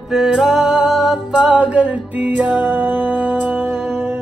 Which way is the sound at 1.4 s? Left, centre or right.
Right.